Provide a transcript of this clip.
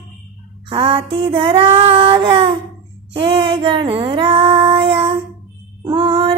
हाती धराव्या हे गणराया. मोर.